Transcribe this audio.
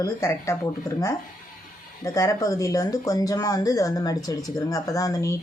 கரெக்டாக போட்டுக்கிறோங்க. இந்த கரைப்பகுதியில் வந்து கொஞ்சமாக வந்து இதை வந்து மடிச்சு அடிச்சுக்கிறோங்க. அப்போ தான் வந்து நீட்டாக.